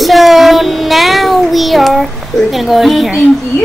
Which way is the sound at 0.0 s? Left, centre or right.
Centre.